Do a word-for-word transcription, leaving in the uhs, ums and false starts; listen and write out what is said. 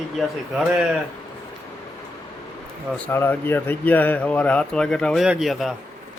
ગયા છે ઘરે. સાડા અગિયાર થઈ ગયા છે. સવારે સાત વાગ્યાના વયા ગયા હતા.